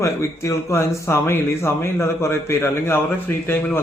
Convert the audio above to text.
വ്യക്തികൾക്കും അതിന് സമയമില്ല. ഈ സമയമില്ലാതെ കുറെ പേര് അല്ലെങ്കിൽ അവരുടെ ഫ്രീ ടൈമിൽ.